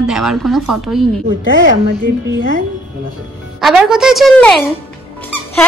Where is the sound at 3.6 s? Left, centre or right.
Centre.